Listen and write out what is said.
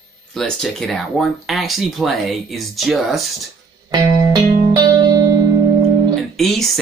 Let's check it out. What I'm actually playing is just an E7.